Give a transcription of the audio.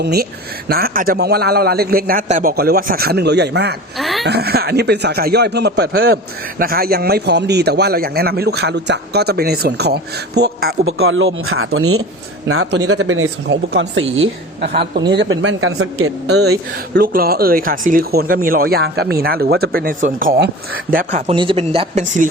รงนี้นะอาจจะมองว่าร้านเราร้านเล็กๆนะ แต่บอกก่อนเลยว่าสาขาหนึ่งเราใหญ่มาก อันนี้เป็นสาขาย่อยเพิ่มมาเปิดเพิ่มนะคะ ยังไม่พร้อมดีแต่ว่าเราอยากแนะนำให้ลูกค้ารู้จักก็จะเป็นในส่วนของพวกอุปกรณ์ลมค่ะตัวนี้นะตัวนี้ก็จะเป็นในส่วนของอุปกรณ์สีนะคะตัวนี้จะเป็นแว่นกันสะเก็ดเอยลูกล้อเอยค่ะซิลิโคนก็มีล้อยางก็มีนะ หรือว่าจะเป็นในส่วนของ DAP ค่ะพวกนี้จะเป็น DAP เป็นซิลิ